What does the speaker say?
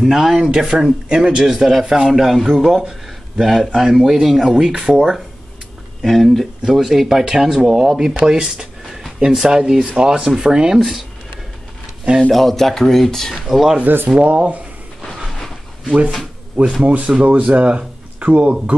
9 different images that I found on Google that I'm waiting a week for, and those 8x10s will all be placed inside these awesome frames, and I'll decorate a lot of this wall with most of those cool.